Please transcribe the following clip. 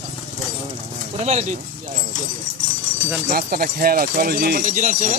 নাস্তাটা খেয়ে নাও, চলো জি। 07।